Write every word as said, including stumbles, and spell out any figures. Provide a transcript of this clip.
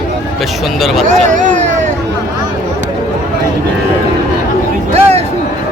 বেশ সুন্দর বাচ্চা।